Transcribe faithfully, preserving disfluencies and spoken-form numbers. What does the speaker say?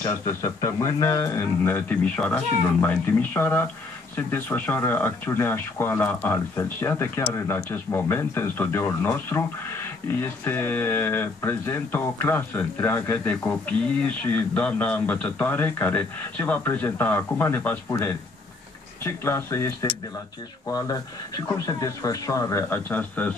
Această săptămână în Timișoara și nu numai în Timișoara se desfășoară acțiunea Școala Altfel. Și iată, chiar în acest moment, în studioul nostru, este prezent o clasă întreagă de copii și doamna învățătoare, care se va prezenta acum, ne va spune ce clasă este, de la ce școală și cum se desfășoară această